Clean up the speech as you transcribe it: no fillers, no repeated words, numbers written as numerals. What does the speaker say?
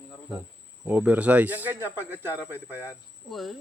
Oh, oversize. Yan ganyan, pag atsara pwede pa yan. Well,